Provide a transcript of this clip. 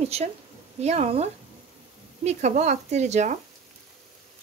İçin yağını bir kaba aktaracağım.